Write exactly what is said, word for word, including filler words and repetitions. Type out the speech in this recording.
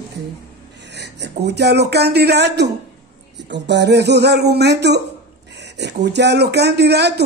Escucha a los candidatos y compare sus argumentos. Escucha a los candidatos.